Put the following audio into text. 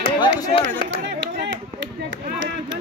Bagus suara itu.